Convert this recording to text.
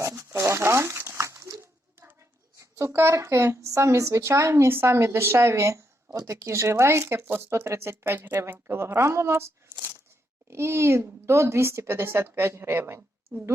Кілограм. Цукерки самі звичайні, самі дешеві, отакі жилейки по 135 гривень кілограм у нас. І до 255 гривень.